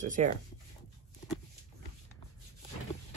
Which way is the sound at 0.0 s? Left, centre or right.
Centre.